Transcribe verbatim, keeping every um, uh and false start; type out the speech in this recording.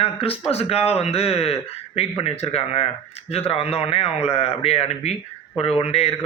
கிறிஸ்மஸுக்காக வந்து வெயிட் பண்ணி வச்சுருக்காங்க. விசித்ரா வந்தோடனே அவங்கள அப்படியே அனுப்பி ஒரு ஒன் டே இருக்க.